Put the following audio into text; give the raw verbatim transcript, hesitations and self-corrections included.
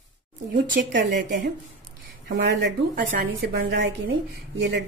यूँ चेक कर लेते हैं हमारा लड्डू आसानी से बन रहा है कि नहीं। ये लड्डू।